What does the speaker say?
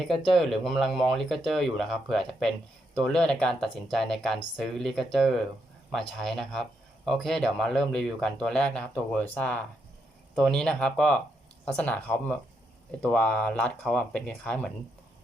Ligature หรือกำลังมอง ligature อยู่นะครับเผื่อจะเป็นตัวเลือกในการตัดสินใจในการซื้อ ligature มาใช้นะครับ โอเค เดี๋ยวมาเริ่มรีวิวกันตัวแรกนะครับ ตัว Versa ตัวนี้นะครับก็ลักษณะเขา ตัวรัดเขาเป็นคล้ายๆเหมือน